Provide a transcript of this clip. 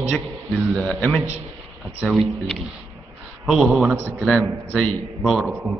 Object لل image هتساوي ال V. هو هو نفس الكلام زي power of.